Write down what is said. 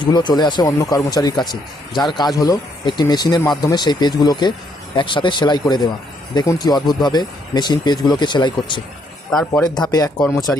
গুলো চলে আসে অন্য কর্মচারীর কাছে, যার কাজ হলো একটি মেশিনের মাধ্যমে সেই পেজগুলোকে একসাথে সেলাই করে দেওয়া। দেখুন কি অদ্ভুতভাবে মেশিন পেজগুলোকে সেলাই করছে। তারপরের ধাপে এক কর্মচারী।